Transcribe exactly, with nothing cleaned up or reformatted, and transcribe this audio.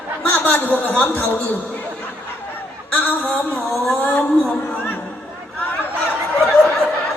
มาบ้านพวกก็หอมเท่าดี เอาหอมหอมหอมหอม